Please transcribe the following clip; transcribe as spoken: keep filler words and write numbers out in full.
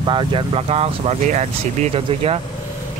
Bagian belakang sebagai N C B tentunya.